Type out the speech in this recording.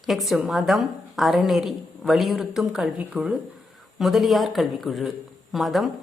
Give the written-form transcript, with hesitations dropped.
Next மதம் அறநெறி வலியுறுத்தும் கல்விக்குழு முதலியார் கல்விக்குழு. மதம்.